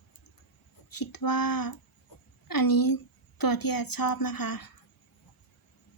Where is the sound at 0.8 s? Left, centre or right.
Left.